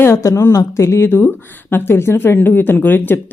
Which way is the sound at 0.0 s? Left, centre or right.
Left.